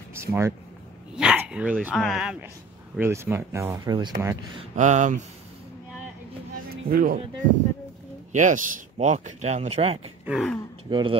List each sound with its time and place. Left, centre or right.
0.1 s speech: centre
4.6 s speech: right
6.7 s speech: right
8.3 s speech: right
10.2 s gasp: centre
10.9 s speech: centre